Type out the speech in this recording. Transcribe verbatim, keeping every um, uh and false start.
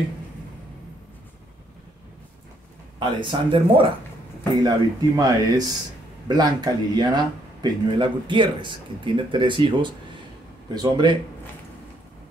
Alexander Mora, y la víctima es Blanca Liliana Peñuela Gutiérrez, que tiene tres hijos. Pues hombre,